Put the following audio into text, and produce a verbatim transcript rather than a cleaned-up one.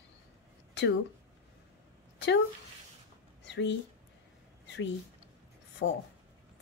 Two, two, three, three, four.